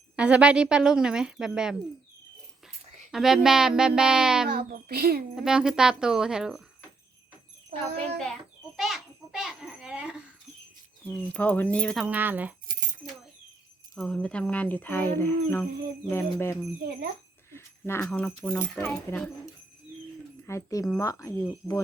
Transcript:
อ่ะสบายดีป้าลุงหน่อยไหมแบมแบมอ่ะแบมแบมแบมแบม บ่เป็น แบมแบมคือตาโตแท้ลูก เอาเป็นแต่ปูแป้งปูแป้งอะไรนะ พ่อคนนี้ไปทำงานเลย โดย พ่อคนไปทำงานอยู่ไทยเลยน้องแบมแบม เห็นแล้ว หน้าของน้องปูน้องแป้งพี่น้องไอติมเมาะอยู่บน